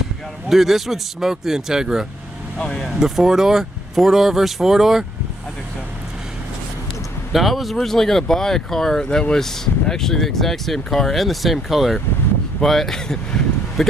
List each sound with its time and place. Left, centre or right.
0.5 s speech: centre
2.6 s speech: centre
2.9 s speech: centre
7.3 s speech: centre